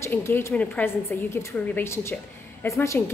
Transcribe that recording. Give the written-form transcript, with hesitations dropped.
Engagement and presence that you give to a relationship, as much